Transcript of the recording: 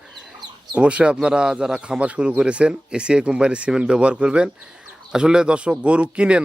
অবশ্যই আপনারা যারা খামার শুরু করেছেন এসিআই কোম্পানির সিমেন্ট ব্যবহার করবেন। আসলে দর্শক, গরু কিনেন।